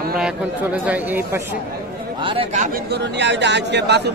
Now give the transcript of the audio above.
আমরা এখন চলে যাই এই পাশে। আরে গাভিন গরু নিয়ে আজকে বাছুর।